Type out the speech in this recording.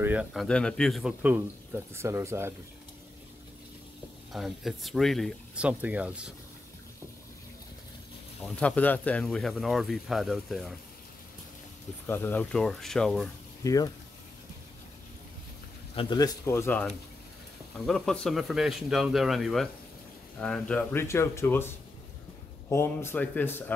Area, and then a beautiful pool that the sellers added, and it's really something else. On top of that then we have an RV pad out there. We've got an outdoor shower here, and the list goes on. I'm going to put some information down there anyway, and reach out to us. Homes like this